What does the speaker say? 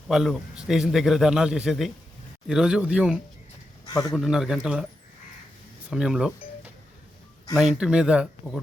వాళ్ళు స్టేషన్ దగ్గర ధర్నాలు చేసేది. ఈరోజు ఉదయం 11:30 గంటల సమయంలో నా ఇంటి మీద ఒక